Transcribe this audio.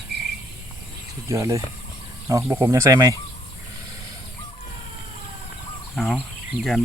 สุดยอดเลย เอาบ่ขมยังใส่ไหม เอายัน